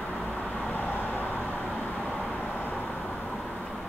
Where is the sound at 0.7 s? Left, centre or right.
Left.